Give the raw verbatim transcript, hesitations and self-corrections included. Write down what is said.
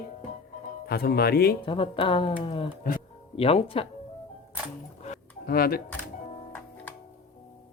다섯 마리 잡았다. 영차. 하나, 둘.